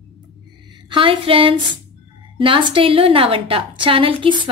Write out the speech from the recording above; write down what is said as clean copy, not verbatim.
Hi friends, నా స్టైల్లో నా వంట ఛానల్కి.